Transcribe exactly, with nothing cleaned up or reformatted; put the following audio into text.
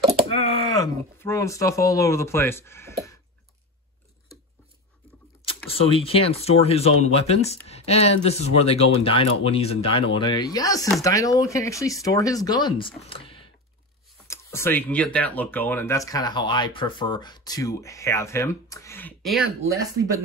Ah, I'm throwing stuff all over the place. So he can store his own weapons. And this is where they go in Dino when he's in Dino mode. Yes, his Dino can actually store his guns. So you can get that look going, and that's kind of how I prefer to have him. And lastly but